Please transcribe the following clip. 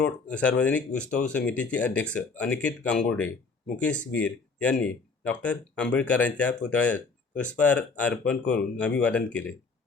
Road सार्वजनिक उत्सव समितीचे अध्यक्ष अनिकेत गांगुर्डे, मुकेश वीर यांनी डॉक्टर आंबेडकरांच्या पुतळ्यास पुष्पहार अर्पण करून अभिवादन केले.